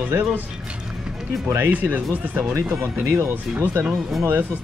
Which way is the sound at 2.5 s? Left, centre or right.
Right.